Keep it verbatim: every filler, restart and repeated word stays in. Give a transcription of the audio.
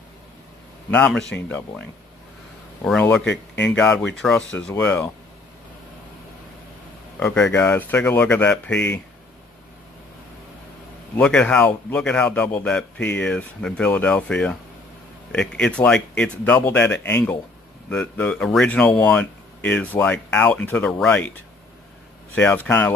Not machine doubling. We're gonna look at In God We Trust as well. Okay, guys, take a look at that P. Look at how look at how doubled that P is in Philadelphia. It, it's like it's doubled at an angle. The the original one is like out and to the right. See how it's kinda